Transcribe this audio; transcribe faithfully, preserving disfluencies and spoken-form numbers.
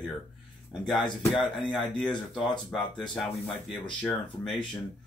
Here. And guys, if you got any ideas or thoughts about this, how we might be able to share information.